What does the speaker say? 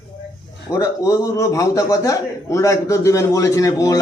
ওরা ওইগুলো ভাঁওতা কথা, ওনারা তো দেবেন বলেছেন 15।